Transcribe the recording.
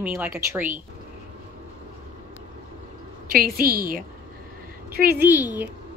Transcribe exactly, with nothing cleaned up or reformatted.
Me like a tree. Tracy. Tracy.